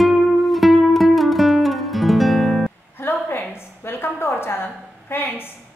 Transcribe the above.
Hello friends, welcome to our channel. Friends,